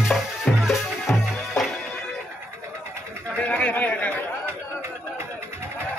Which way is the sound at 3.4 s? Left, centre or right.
Left.